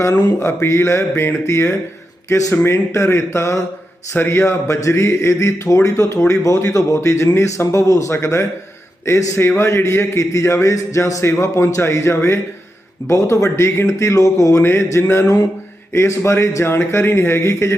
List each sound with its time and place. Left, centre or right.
0.3 s a man's voice: left
14.6 s a man's voice: left